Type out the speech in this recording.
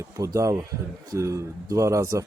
Подав два рази.